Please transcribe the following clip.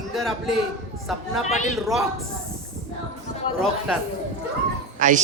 Singer आपले Sapna Patil Roxx, Rockstar.